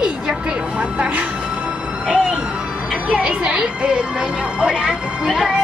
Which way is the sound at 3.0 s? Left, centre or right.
Centre.